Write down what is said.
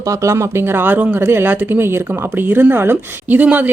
பார்க்கலாம் அப்படிங்கிற ஆர்வங்கிறது எல்லாத்துக்குமே இருக்கும். அப்படி இருந்தாலும் இது மாதிரி.